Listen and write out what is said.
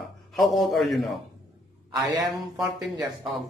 How old are you now? I am 14 years old.